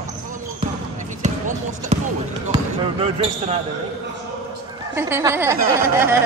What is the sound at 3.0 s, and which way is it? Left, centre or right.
Speech, centre.